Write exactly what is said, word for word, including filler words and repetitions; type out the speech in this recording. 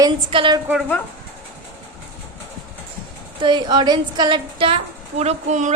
Orange colour করব। তো এই অরেঞ্জ কালারটা পুরো কুমড়ো।